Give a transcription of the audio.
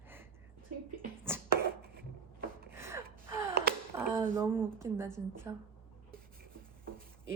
창피해. 아, 너무 웃긴다 진짜.